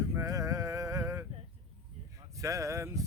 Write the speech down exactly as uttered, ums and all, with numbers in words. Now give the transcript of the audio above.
Sen.